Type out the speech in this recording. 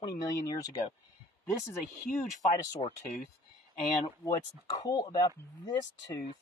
Million years ago. This is a huge phytosaur tooth, and what's cool about this tooth